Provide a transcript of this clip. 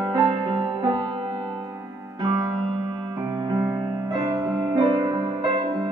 (no speech)